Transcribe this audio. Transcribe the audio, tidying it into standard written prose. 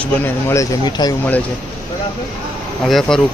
બને મળે છે, મીઠાઈઓ મળે છે. આ વેફરો.